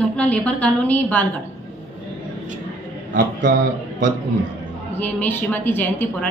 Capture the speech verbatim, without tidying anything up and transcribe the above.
घटना labour colony Balgarh. आपका पद? ये मैं श्रीमती जयंती।